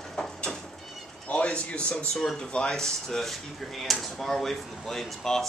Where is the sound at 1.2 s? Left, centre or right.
Left.